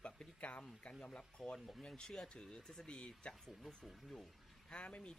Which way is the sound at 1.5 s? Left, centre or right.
Centre.